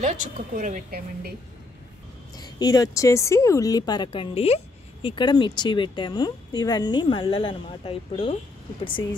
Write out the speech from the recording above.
చుక్కకూర పెట్టామండి. ఇది వచ్చేసి ఉల్లి పరకండి. ఇక్కడ మిర్చి పెట్టాము. ఇవన్నీ మల్లలు అనమాట. ఇప్పుడు సీజన్.